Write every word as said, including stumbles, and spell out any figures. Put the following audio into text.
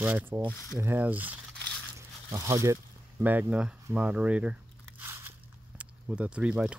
Rifle. It has a Huggett Magna moderator with a three by